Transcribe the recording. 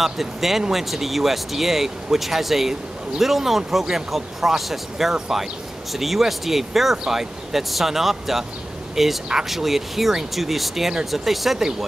SunOpta then went to the USDA, which has a little known program called Process Verified. So the USDA verified that SunOpta is actually adhering to these standards that they said they would.